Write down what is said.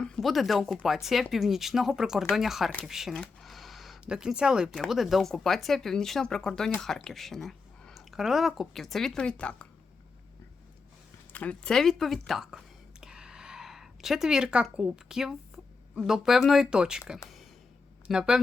Буде деокупація північного прикордоння Харківщини? До кінця липня буде деокупація північного прикордоння Харківщини. Королева кубків. Це відповідь так. Це відповідь так. Четвірка кубків до певної точки. На певний